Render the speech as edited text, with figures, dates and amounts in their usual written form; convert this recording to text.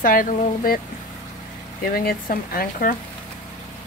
Side a little bit, giving it some anchor.